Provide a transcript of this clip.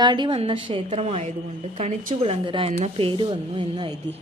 വന്ന ക്ഷേത്രമായതുകൊണ്ട് കണിച്ചുകുളങ്ങര എന്ന പേര് വന്നു എന്ന് ഐതിഹ്യം.